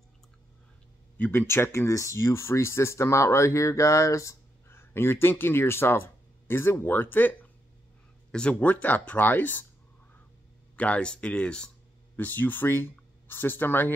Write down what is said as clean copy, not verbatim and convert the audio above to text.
You've been checking this Euphree system out right here, guys, and you're thinking to yourself, is it worth it? Is it worth that price? Guys, it is. This Euphree system right here.